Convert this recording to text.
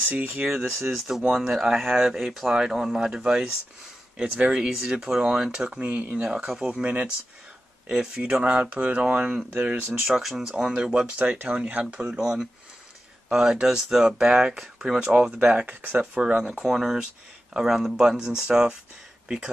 See here, this is the one that I have applied on my device. It's very easy to put on. It took me, a couple of minutes. If you don't know how to put it on, there's instructions on their website telling you how to put it on. It does the back, pretty much all of the back, except for around the corners, around the buttons and stuff, because